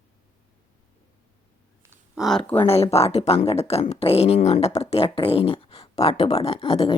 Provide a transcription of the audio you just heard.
ആർക്ക് വേണേലും പാട്ടിൽ പങ്കെടുക്കാം. ട്രെയിനിങ് ഉണ്ട്, പ്രത്യേക ട്രെയിന് പാട്ട് പാടാൻ. അത്.